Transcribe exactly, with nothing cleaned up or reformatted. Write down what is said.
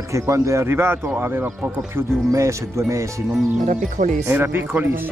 Perché quando è arrivato aveva poco più di un mese, due mesi. Non... Era piccolissimo. Era piccolissimo.